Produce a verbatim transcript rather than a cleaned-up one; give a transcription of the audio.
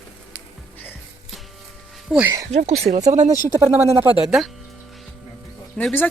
Ой, вже вкусила. Це вона почне тепер на мене нападати, да? Не обов'язково.